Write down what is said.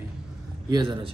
ये ज़रा।